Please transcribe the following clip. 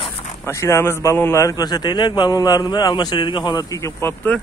Mashinamiz ballonlarini ko'rsataylik. Ballonlarni bir almashtiradigan holatga kelib qolibdi.